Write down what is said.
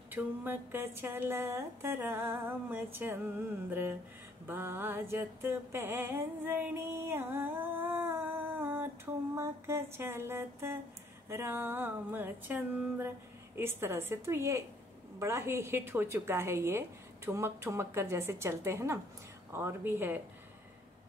ठुमक चलत रामचंद्र बाजत पैंजणिया, ठुमक चलत रामचंद्र, इस तरह से। तो ये बड़ा ही हिट हो चुका है ये ठुमक ठुमक कर जैसे चलते हैं ना। और भी है।